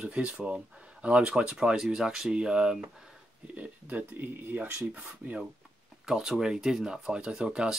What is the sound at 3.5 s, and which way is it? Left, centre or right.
Speech, right.